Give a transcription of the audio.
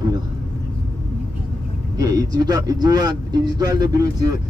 Понял. Не, индивидуально берете.